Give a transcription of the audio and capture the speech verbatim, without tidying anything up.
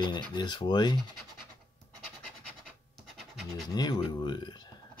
In it this way. I just knew we would.